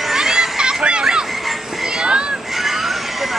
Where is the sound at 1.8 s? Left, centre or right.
Centre.